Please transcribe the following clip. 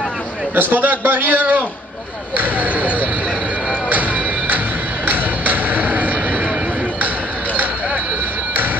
Господа, к барьеру!